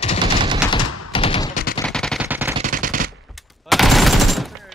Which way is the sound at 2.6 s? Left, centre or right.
Right.